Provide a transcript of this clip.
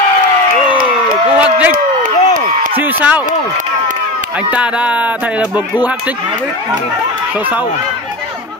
Cú hat-trick siêu sao. Anh ta đã thành lập một cú hat-trick số 6.